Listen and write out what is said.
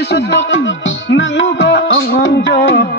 Sotok nang·oba ong·ongjok.